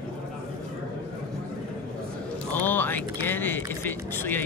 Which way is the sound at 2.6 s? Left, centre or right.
Centre.